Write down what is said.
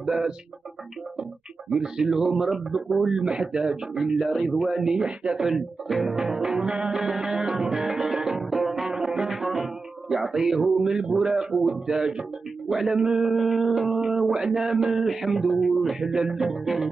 عباس. يرسلهم رب كل محتاج إلا رضوان يحتفل، يعطيهم البراق والتاج وعلام الحمد والحلل.